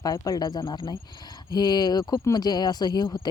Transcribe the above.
पाय पडला जाणार नाही. हे खूप म्हणजे असं हे होतं.